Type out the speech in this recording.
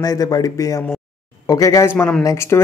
అయితే పడిపోయాము. Okay guys, మనం next.